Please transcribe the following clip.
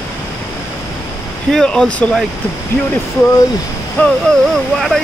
Here also like the beautiful, oh, what are